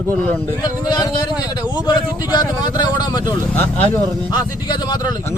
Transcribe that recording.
നിങ്ങൾ ഞാൻ കാര്യം ചെയ്യട്ടെ, ഊബർ സിറ്റിക്കകത്ത് മാത്രമേ ഓടാൻ പറ്റുള്ളൂ. ആര് പറഞ്ഞു? ആ സിറ്റിക്കകത്ത് മാത്രമേ ഉള്ളൂ.